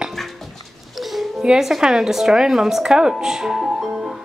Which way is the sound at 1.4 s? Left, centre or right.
Centre.